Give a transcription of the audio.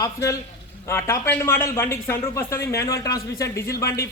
Optional top end model. బండికి sun roof వస్తుంది. Manual transmission, diesel బండి.